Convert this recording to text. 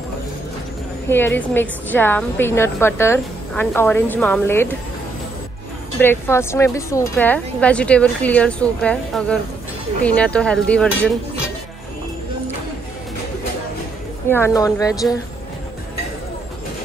Here is mix jam, peanut butter and orange marmalade. Breakfast में भी soup है, vegetable clear soup है, अगर पीना है तो हेल्दी वर्जन। यहाँ नॉन वेज है।